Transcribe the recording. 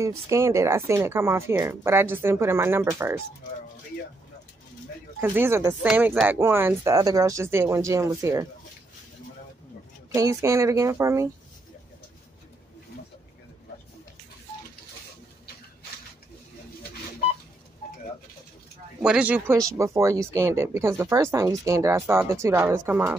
You scanned it, I seen it come off here, but I just didn't put in my number first. Because these are the same exact ones the other girls just did when Jim was here. Can you scan it again for me? What did you push before you scanned it? Because the first time you scanned it, I saw the $2 come off.